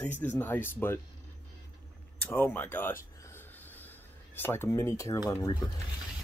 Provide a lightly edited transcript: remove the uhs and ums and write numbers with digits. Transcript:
Taste is nice, but oh my gosh. It's like a mini Carolina Reaper.